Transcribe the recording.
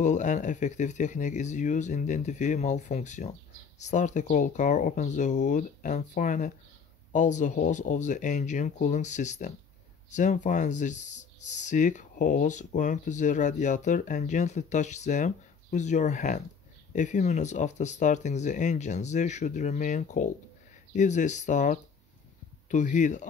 And effective technique is used in identify malfunction. Start a cold car, open the hood and find all the holes of the engine cooling system. Then find the thick hose going to the radiator and gently touch them with your hand. A few minutes after starting the engine, they should remain cold. If they start to heat